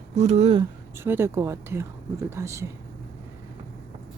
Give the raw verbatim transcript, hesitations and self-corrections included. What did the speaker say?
물을 줘야 될 것 같아요. 물을 다시.